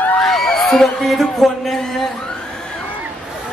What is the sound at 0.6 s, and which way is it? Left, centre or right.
Speech, centre.